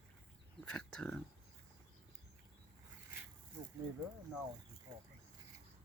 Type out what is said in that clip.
ฟักทอง ลูกนี่เลยเน่าที่พ่อ